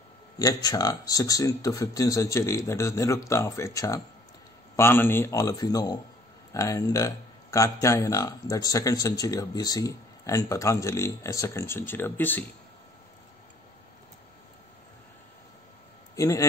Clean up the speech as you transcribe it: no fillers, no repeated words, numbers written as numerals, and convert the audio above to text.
Yaksha, 16th to 15th century, that is Nirukta of Yaksha, Panini, all of you know, and Katyayana, that 2nd century of BC, and Patanjali, a 2nd century of BC. In